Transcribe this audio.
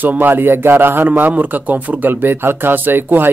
Soomaaliya, gaar ahaan maamulka Koonfur Galbeed, halkaas ay ku.